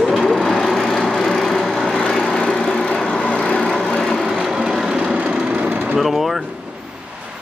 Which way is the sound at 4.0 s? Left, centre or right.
Centre.